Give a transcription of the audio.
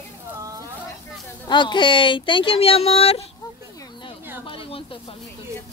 Okay, thank you, mi amor. Nobody wants the palito.